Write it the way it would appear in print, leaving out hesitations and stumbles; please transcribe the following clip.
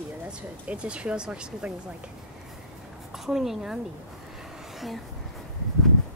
That's what it just feels like something's like clinging onto you. Yeah.